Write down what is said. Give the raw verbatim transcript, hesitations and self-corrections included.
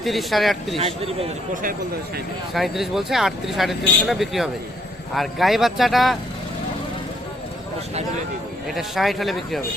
তিরিশ সাড়ে আটত্রিশ। সাঁত্রিশ বলছে, আটত্রিশ সাড়ে আটত্রিশ হলে বিক্রি হবে। আর গাই বাচ্চাটা এটা ষাট হলে বিক্রি হবে।